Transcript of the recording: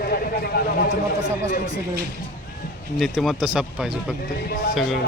नीतिमत्ता साफ असली की सगळे. नीतिमत्ता साफ पाहिजे फक्त सगळं.